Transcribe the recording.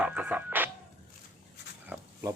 อบทดสอบ ครับ